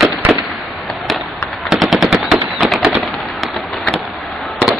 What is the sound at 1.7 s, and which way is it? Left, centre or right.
Machine gun, centre.